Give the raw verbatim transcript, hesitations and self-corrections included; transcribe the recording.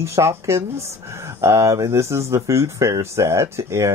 Shopkins, um, and this is the Foodfare set, and